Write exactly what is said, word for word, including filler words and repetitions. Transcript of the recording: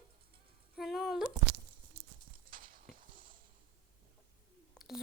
Ha, ne oldu?